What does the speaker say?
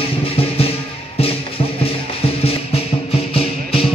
(no speech)